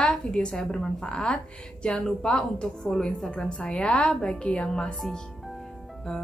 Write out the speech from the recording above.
Video saya bermanfaat. Jangan lupa untuk follow Instagram saya bagi yang masih.